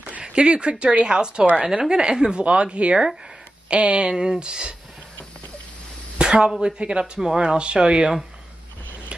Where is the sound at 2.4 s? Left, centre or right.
Right.